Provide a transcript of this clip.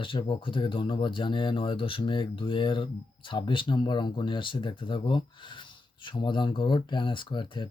পক্ষ থেকে ধন্যবাদ জানিয়ে 9.2-এর 26 নম্বর অঙ্ক নিয়ে আসছে, দেখতে থাকো। সমাধান করো, tan square theta.